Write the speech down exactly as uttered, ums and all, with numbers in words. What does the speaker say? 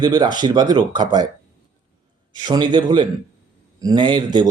শনিদেবের আশীর্বাদে রক্ষা পায়। শনিদেব হলেন ন্যায়ের দেবতা।